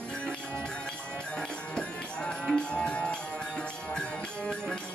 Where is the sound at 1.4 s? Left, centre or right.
Centre.